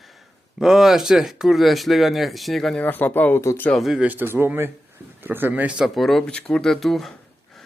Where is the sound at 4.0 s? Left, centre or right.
Right.